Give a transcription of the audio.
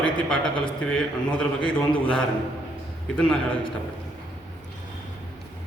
ರೀತಿ ಪಾಠ ಕಲಿಸ್ತೀವಿ ಅನ್ನೋದ್ರ ಬಗ್ಗೆ ಇದು ಒಂದು ಉದಾಹರಣೆ. ಇದನ್ನು ಹೇಳೋಕೆ ಇಷ್ಟಪಡ್ತೀನಿ.